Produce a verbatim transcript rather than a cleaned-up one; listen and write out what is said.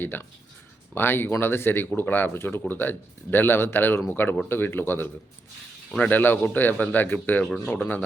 வாங்கிட்டான். வாங்கி கொண்டாந்து சரி கொடுக்கலாம் அப்படின்னு சொல்லிட்டு கொடுத்தா, டெல்லா வந்து தலையில் ஒரு முக்காடு போட்டு வீட்டில் உட்காந்துருக்கு. உடனே டெல்லாவை கூப்பிட்டு, எப்போ இந்தா கிஃப்ட்டு அப்படின்னு உடனே அந்த.